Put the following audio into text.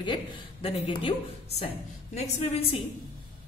Get the negative sign. Next we will see.